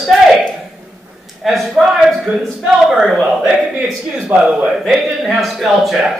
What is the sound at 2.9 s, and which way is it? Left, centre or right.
Speech, centre.